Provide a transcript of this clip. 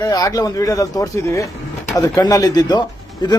ಆಗ್ಲೇ ಒಂದು ವಿಡಿಯೋದಲ್ಲಿ ತೋರಿಸಿದೀವಿ, ಅದು ಕಣ್ಣಲ್ಲಿದ್ದಿದ್ದು. ಇದು.